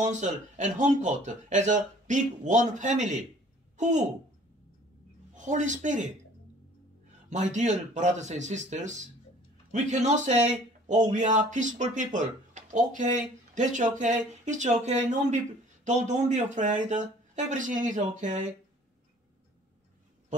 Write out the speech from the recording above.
Council and home court as a big one family. Who? Holy Spirit. My dear brothers and sisters, we cannot say, "Oh, we are peaceful people. Okay, that's okay, it's okay, don't be afraid. Everything is okay."